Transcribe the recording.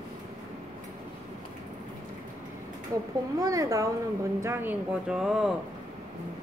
그 본문에 나오는 문장인 거죠.